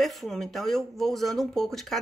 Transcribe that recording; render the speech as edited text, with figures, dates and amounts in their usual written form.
Perfume. Então, eu vou usando um pouco de cada.